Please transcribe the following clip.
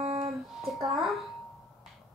Така.